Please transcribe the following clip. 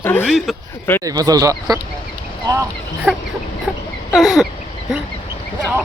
Friend இப்போ சொல்கிறான்.